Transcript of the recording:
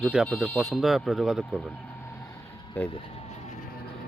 যদি আপনাদের পছন্দ হয় আপনারা যোগাযোগ করবেন। এই যে।